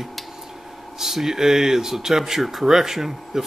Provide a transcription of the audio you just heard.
CA is the temperature correction. If